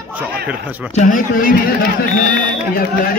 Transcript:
4 match में चाहे कोई भी है, दर्शक है या खिलाड़ी।